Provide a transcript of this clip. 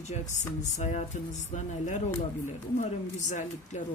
Yaşayacaksınız? Hayatınızda neler olabilir? Umarım güzellikler.